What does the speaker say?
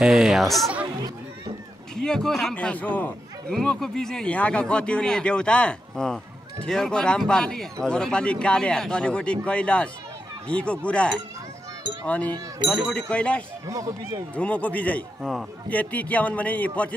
ए हस्। थिएको रामपाल, रुमोको विजय। यहाँका कति हुने देउता? थिएको रामपाल, वरपाली कालिया, तलिगोटी कैलाश, भिको गुरा, अनि तलिगोटी कैलाश, रुमोको विजय। यति के हुन् भने यी।